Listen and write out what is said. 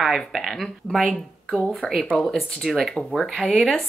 I've been. My goal for April is to do like a work hiatus.